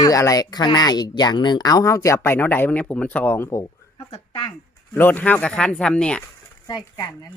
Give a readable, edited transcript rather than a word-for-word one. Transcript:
อะไรข้างหน้าอีกอย่างหนึ่ง เอา เฮาจะเอาไปแนวใดบางเนี่ย ผู้มันสองผู้ เฮาก็ตั้ง รถเฮากับคันซ้ำเนี่ย ใส่กันนั่น